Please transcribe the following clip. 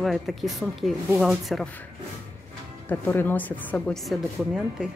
Бывают такие сумки бухгалтеров, которые носят с собой все документы.